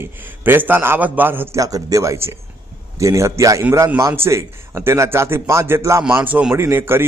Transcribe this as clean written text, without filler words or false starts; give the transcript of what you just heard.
ભેસ્તાન આવાસ બહાર હત્યા કરી દેવાઈ છે, જેની હત્યા ઇમરાન માનશેખ અને તેના 4થી 5 જેટલા માણસો મળીને કરી.